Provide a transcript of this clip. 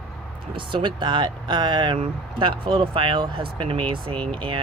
So with that, that little file has been amazing.